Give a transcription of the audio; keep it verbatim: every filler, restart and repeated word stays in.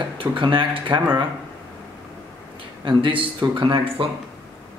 To connect camera, and this to connect phone.